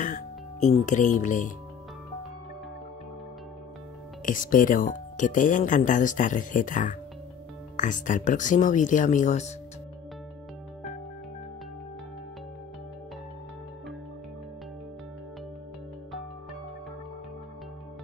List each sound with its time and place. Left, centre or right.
0.0 s speech: left
4.3 s speech: left